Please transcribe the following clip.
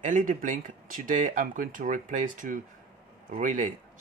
LED blink. Today I'm going to replace to relay.